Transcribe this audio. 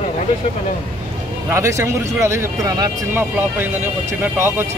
రాధేశ్యామ్ గురించి కూడా అదే చెప్తున్నా, నాకు సినిమా ఫ్లాప్ అయిందని ఒక చిన్న టాక్ వచ్చింది.